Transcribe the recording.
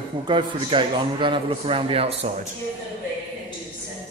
We'll go through the gate line, we'll go and have a look around the outside.